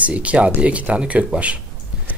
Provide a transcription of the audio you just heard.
2a diye iki tane kök var.